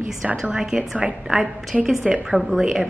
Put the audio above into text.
You start to like it. So I take a sip probably every